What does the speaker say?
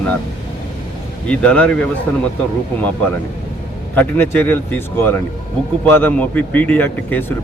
ఈ దళారీ వ్యవస్థను మొత్తం రూపుమాపాలని, కఠిన చర్యలు తీసుకోవాలని, ఉక్కుపాదం మోపి పీడీ యాక్ట్ కేసులు.